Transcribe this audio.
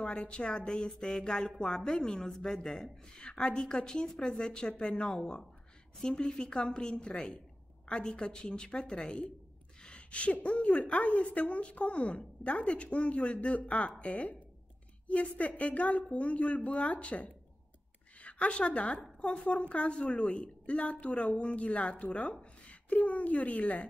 Deoarece AD este egal cu AB minus BD, adică 15 pe 9, simplificăm prin 3, adică 5 pe 3, și unghiul A este unghi comun, da? Deci unghiul DAE este egal cu unghiul BAC. Așadar, conform cazului latură, unghi, latură, triunghiurile